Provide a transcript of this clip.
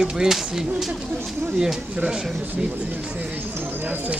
Бесі, і крашенки, ці все, ці м'ясо.